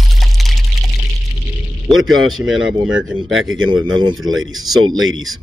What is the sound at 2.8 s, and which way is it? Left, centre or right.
Speech, right.